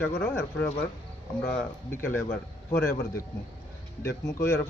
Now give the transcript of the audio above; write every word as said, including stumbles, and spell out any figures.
করো, এরপরে আবার আমরা বিকেলে আবার পরে আবার দেখবো দেখবো কই আর।